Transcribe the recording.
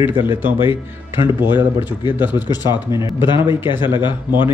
कर लेता हूँ भाई, ठंड बहुत ज़्यादा बढ़ चुकी है। 10:07। बताना भाई कैसा लगा मॉर्निंग।